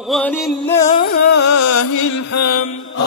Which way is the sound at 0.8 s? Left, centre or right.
Left.